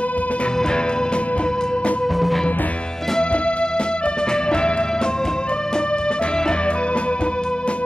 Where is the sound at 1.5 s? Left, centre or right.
Left.